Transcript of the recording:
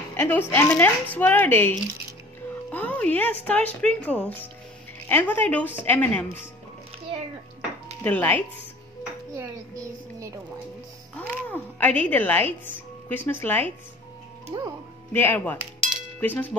And those M&Ms, what are they? Oh, yes, star sprinkles. And what are those M&Ms? They're the lights? They're these little ones. Oh, are they the lights? Christmas lights? No. They are what? Christmas